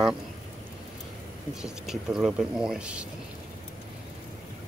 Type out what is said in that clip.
Just keep it a little bit moist.